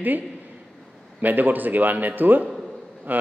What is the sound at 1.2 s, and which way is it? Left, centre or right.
A man's voice, right.